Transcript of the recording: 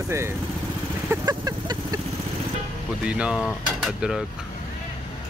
से पुदीना, अदरक।